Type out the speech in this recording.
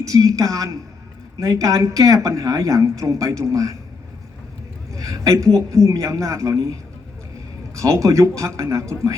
ธีการ ในการแก้ปัญหาอย่างตรงไปตรงมา ไอ้พวกผู้มีอำนาจเหล่านี้ เขาก็ยุบพรรคอนาคตใหม่